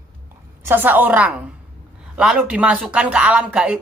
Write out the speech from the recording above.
seseorang lalu dimasukkan ke alam gaib.